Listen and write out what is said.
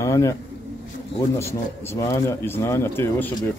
Odnosno zvanja i znanja te osobe.